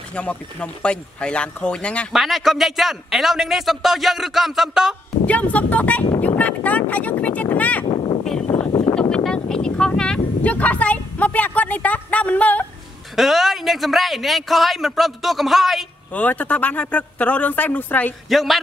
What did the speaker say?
ខ្ញុំមកពីភ្នំពេញហើយឡានខូចហ្នឹងណា បានហើយកុំនិយាយច្រើនឥឡូវនាងនេះសុំទោសយើងឬក៏មិនសុំទោស យើងមិនសុំទោសទេយើងប្រាប់ពីតើថាយើងគ្មានចេតនា អេរំដួលសុំទោសគេទៅឯងនេះខុសណា យើងខុសស្អីមកពីអាគាត់នេះតើដើមមិនមើល អើយនាងសំរែនាងខុសហើយមិនព្រមទទួលកំហុស អើយតើបានហើយព្រឹកទៅរករឿងស្អីមនុស្សស្រី យើងបាន។